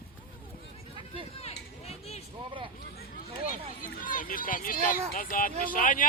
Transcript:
Добре. Мишка, Мишка, назад, Мишаня!